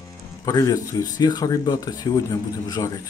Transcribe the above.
Приветствую всех, ребята! Сегодня будем жарить.